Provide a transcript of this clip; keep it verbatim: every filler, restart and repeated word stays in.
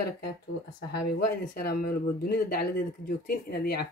Barakaatu asxaabi, waa idin salaam meel walbo dunida dacladeeda ka joogtiin inaad ii.